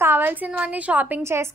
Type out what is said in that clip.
కావాల్సినవన్నీ షాపింగ్.